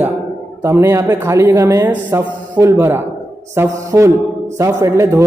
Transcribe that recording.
तो हमने यहाँ पे खाली जगह में सफुल भरा। सफुल, सफ એટલે.